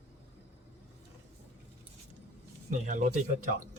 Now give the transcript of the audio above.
นี่ครับรถที่เขาจอด